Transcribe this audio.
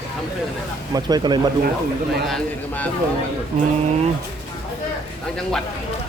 ทำช่วยกันเลย มาช่วยกันเลยมาดู หน่วยงานอื่นก็มา อืม ทางจังหวัด